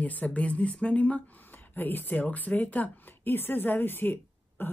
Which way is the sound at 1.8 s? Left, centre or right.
Left.